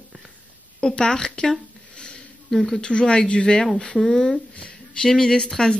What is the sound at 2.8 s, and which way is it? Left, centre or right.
Speech, left.